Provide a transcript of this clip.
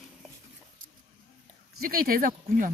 Sijui kama itaweza kukunywa.